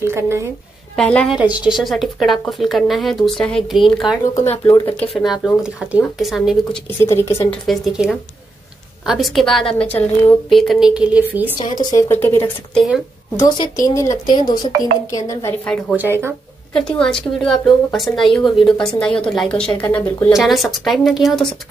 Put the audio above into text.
Fill करना है। पहला है रजिस्ट्रेशन सर्टिफिकेट आपको फिल करना है, दूसरा है ग्रीन कार्ड को मैं अपलोड करके फिर मैं आप लोगों को दिखाती हूँ। आपके सामने भी कुछ इसी तरीके से इंटरफेस दिखेगा। अब इसके बाद अब मैं चल रही हूँ पे करने के लिए फीस। चाहे तो सेव करके भी रख सकते हैं। 2 से 3 दिन लगते हैं, 2 से 3 दिन के अंदर वेरीफाइड हो जाएगा। करती हूँ आज की वीडियो आप लोगों को पसंद आई हो। वीडियो पसंद आई हो तो लाइक और शेयर करना बिल्कुल ना। चैनल सब्सक्राइब ना किया हो तो सब्सक्राइब।